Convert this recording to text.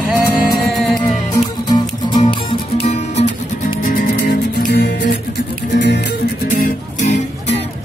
है।